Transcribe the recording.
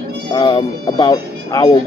About our